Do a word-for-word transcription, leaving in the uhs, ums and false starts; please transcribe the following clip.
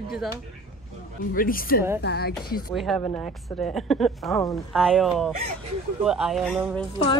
Giselle. Really said bag. We have an accident on aisle. What aisle number is this?